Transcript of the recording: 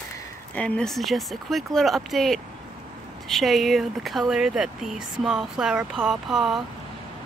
And this is just a quick little update to show you the color that the small flower pawpaw.